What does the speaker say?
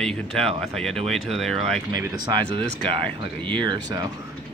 You could tell. I thought you had to wait till they were like maybe the size of this guy, like a year or so.